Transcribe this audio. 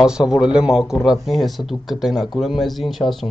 Դասավորել եմ ակուրատնի, հեսա դուք կտենաք։ Ուրեմն մեզ ինչ ասում։